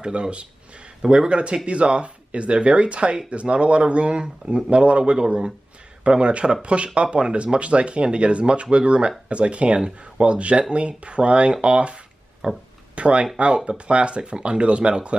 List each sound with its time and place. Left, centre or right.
0.0 s speech: right
11.5 s a sound: right
12.9 s speech: right